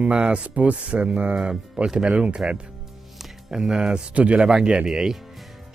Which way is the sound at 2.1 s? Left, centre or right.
Right.